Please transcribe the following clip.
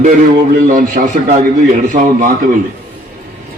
ದೊಡ್ಡೇರಿ ಹೋಬಳಿಲಿ ನಾನು ಶಾಸಕ ಆಗಿದ್ದು 2004ರಲ್ಲಿ.